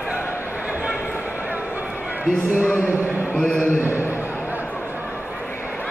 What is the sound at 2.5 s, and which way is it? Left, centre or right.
Speech, right.